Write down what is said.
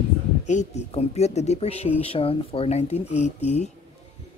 80. Compute the depreciation for 1980.